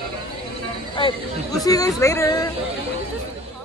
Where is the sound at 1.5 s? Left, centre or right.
Centre.